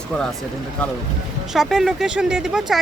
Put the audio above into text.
করা আছে, এটা কিন্তু কালো। শপের লোকেশন দিয়ে দিব।